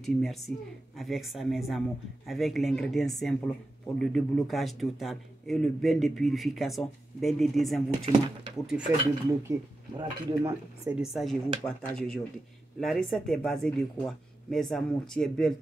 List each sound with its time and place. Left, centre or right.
0.0 s speech: centre
8.0 s speech: right
8.6 s speech: centre
11.0 s speech: centre